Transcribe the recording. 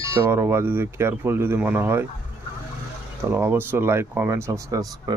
দেখতে পারো বা যদি কেয়ারফুল যদি মনে হয়, তাহলে অবশ্যই like, comment, subscribe.